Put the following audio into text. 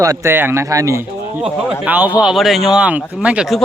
อดแจ้งนะคะนี่ เอาพ่อบ่ได้ย่อง มันก็คือ